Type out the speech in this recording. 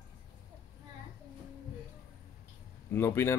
No opina.